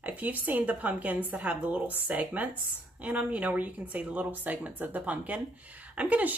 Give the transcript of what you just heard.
If you've seen the pumpkins that have the little segments in them, you know, where you can see the little segments of the pumpkin, I'm going to